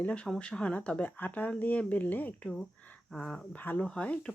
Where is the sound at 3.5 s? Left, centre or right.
Left.